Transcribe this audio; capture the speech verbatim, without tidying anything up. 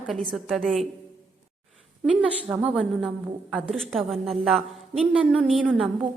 ಕಲಿಸುತ್ತದೆ. ನಿನ್ನ ಶ್ರಮವನ್ನು ನಂಬು, ಅದೃಷ್ಟವನ್ನಲ್ಲ. ನಿನ್ನನ್ನು ನೀನು ನಂಬು.